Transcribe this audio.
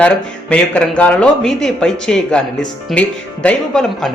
మీ యొక్క రంగాలలో మీదే పైచేయిగా నిలుస్తుంది. దైవబలం.